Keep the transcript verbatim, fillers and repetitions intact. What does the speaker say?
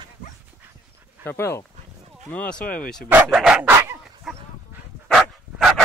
Капел, ну осваивайся быстрее.